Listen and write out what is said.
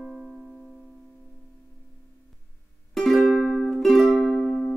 (no speech)